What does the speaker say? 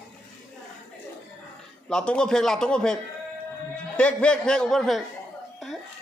लातों को फेंक, लातों को फेंक, फेंक, फेंक, फेंक, ऊपर फेंक।